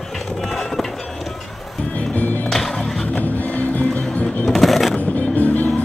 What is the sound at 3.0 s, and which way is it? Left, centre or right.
Music, left.